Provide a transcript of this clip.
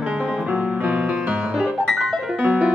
(no speech)